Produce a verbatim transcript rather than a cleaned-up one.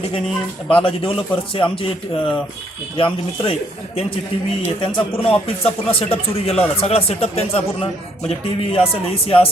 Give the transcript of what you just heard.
ठिकाणी बालाजी डेव्हलपर्सचे आमचे अ, जे आमचे मित्र आहे, त्यांची टी व्ही, त्यांचा पूर्ण ऑफिसचा पूर्ण सेटअप चोरी गेला होता. सगळा सेटअप त्यांचा पूर्ण, म्हणजे टी व्ही असेल, ए सी असेल.